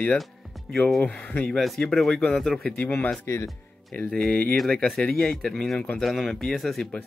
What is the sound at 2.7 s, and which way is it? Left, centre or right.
Speech, left.